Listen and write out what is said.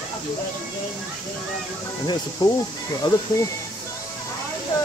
And here's the pool, the other pool.